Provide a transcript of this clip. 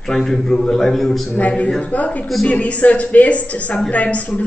Trying to improve the livelihoods in one area. Livelihood work. It could be research based. Sometimes students